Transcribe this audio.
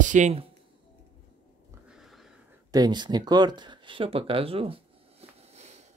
Бассейн, теннисный корт. Все покажу.